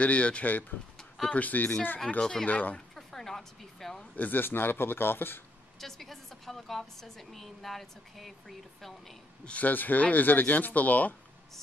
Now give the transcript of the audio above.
Videotape the proceedings and go from there on. I would prefer not to be filmed. Is this not a public office? Just because it's a public office doesn't mean that it's okay for you to film me. Says who? Is it against the law?